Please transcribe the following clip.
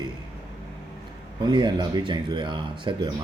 ဖုန်းလေးကလာပေးကြိုင်ဆွဲအားဆက်သွယ်မှာ။